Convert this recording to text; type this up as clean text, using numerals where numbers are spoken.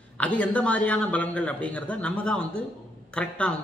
அது எந்த மாதிரியான பலன்கள் அப்படிங்கிறத நம்ம தான் வந்து கரெக்டாக வந்து.